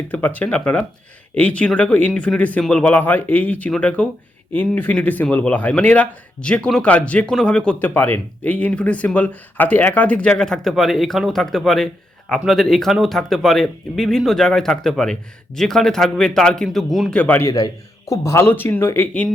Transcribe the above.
দেখতে পাচ্ছেন আপনারা, এই চিহ্নটাকেও ইনফিনিটি সিম্বল বলা হয়, এই চিহ্নটাকেও ইনফিনিটি সিম্বল বলা হয়। মানে এরা যে কোনো কাজ যে কোনোভাবে করতে পারেন। এই ইনফিনিটি সিম্বল হাতে একাধিক জায়গায় থাকতে পারে, এখানেও থাকতে পারে, আপনাদের এখানেও থাকতে পারে, বিভিন্ন জায়গায় থাকতে পারে। যেখানে থাকবে তার কিন্তু গুণকে বাড়িয়ে দেয়। খুব ভালো চিহ্ন এই।